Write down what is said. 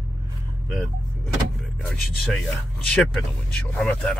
That I should say a chip in the windshield. How about that?